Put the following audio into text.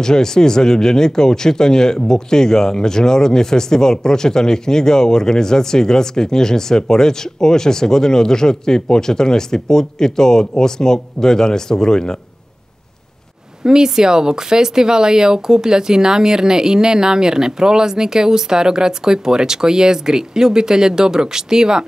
Svih zaljubljenika u čitanje Buktiga, Međunarodni festival pročitanih knjiga u organizaciji Gradske knjižnice Poreč, ove će se godine održati po 14. put i to od 8. do 11. rujna. Misija ovog festivala je okupljati namjerne i nenamjerne prolaznike u starogradskoj porečkoj jezgri, ljubitelje dobrog štiva,